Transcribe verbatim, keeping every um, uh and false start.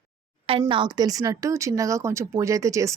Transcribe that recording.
And నాకు తెలిసినట్టు చిన్నగా కొంచెం పూజ అయితే చేసుకున్నాను.